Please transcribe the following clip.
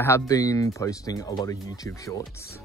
I have been posting a lot of YouTube shorts.